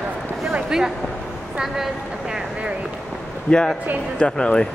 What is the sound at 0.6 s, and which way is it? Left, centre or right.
Speech, centre.